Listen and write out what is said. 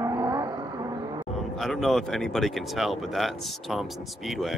I don't know if anybody can tell, but that's Thompson Speedway.